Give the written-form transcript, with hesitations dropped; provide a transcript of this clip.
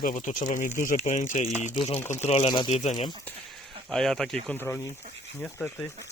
Bo tu trzeba mieć duże pojęcie i dużą kontrolę nad jedzeniem. A ja takiej kontroli niestety.